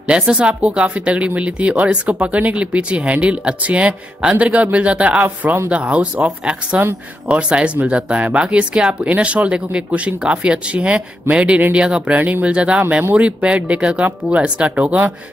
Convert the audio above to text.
Laces आपको काफी तगड़ी मिली थी और इसको पकड़ने के लिए पीछे हैंडल अच्छी है। अंदर का मिल जाता है आप from the house of action और साइज मिल जाता है। बाकी इसके आप इनर शॉल देखोगे कुशिंग काफी अच्छी है, मेड इन इंडिया का ब्रांडिंग मिल जाता है। मेमोरी पैड देखा का पूरा इसका टोकन।